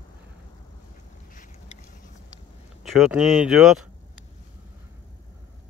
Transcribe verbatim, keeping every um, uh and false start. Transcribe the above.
Чё-то не идет.